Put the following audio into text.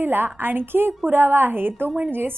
आणखी एक पुरावा आहे, तो म्हणजे.